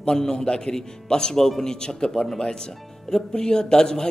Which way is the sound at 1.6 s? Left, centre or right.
Left.